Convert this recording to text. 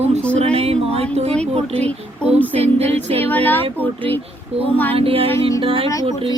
ஓம் சூரனை மாய்த்தோய் போற்றி. ஓம் செந்தில் செல்வலாய் போற்றி. ஓம் ஆண்டியாய் நின்றாய் போற்றி.